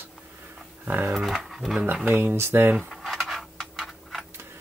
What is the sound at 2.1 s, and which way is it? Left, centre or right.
Speech, right.